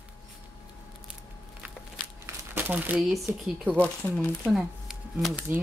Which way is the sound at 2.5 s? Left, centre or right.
Right.